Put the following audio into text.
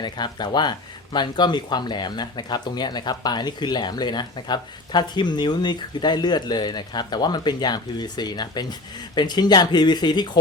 นะครับ แต่ว่ามันก็มีความแหลมนะครับ ตรงนี้นะครับปลายนี่คือแหลมเลยนะครับ ถ้าทิ่มนิ้วนี่คือได้เลือดเลยนะครับ แต่ว่ามันเป็นยาง PVC นะเป็นชิ้นยาง PVC ที่ค